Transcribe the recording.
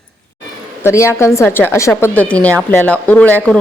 तर या कणसाच्या अशा पद्धतीने आपल्याला उरुळ्या करून.